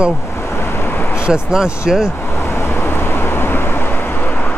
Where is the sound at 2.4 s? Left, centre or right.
Left.